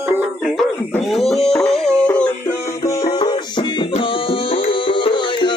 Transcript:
Om Namah Shivaya.